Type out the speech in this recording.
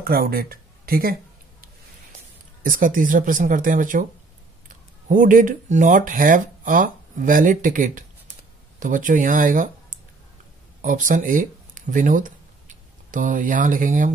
Crowded. ठीक है, इसका तीसरा प्रश्न करते हैं बच्चों, who did not have a valid ticket. तो बच्चों यहां आएगा ऑप्शन ए विनोद। तो यहां लिखेंगे हम।